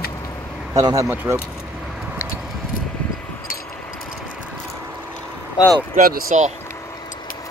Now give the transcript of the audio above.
I don't have much rope. Oh, grab the saw.